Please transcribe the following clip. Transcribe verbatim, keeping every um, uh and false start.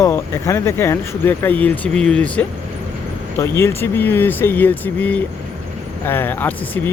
তো এখানে দেখেন শুধু একটা ইএলসিবি ইউজ হয়েছে। তো ইএলসিবি ইউজ হয়েছে, ইএলসিবি আরসিসিবি।